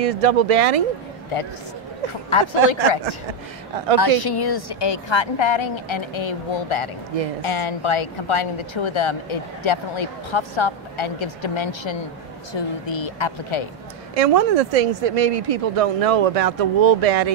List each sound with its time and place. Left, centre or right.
0.0 s speech: right
2.2 s speech: left
4.0 s speech: left
14.1 s speech: right